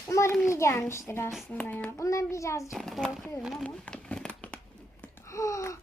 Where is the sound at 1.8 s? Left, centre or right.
Left.